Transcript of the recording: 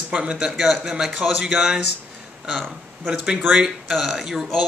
Disappointment that might cause you guys. But it's been great. You're all.